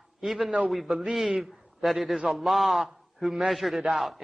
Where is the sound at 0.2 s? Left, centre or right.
Centre.